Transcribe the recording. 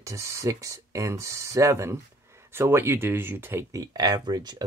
To 6 and 7. So what you do is you take the average of